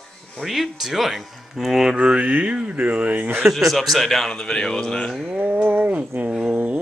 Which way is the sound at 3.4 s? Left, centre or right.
Centre.